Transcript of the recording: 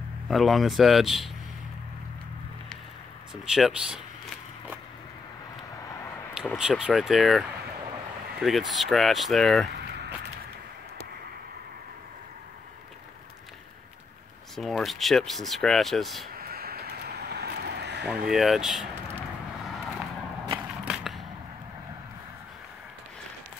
Right along this edge. Some chips. A couple chips right there. Pretty good scratch there. Some more chips and scratches along the edge.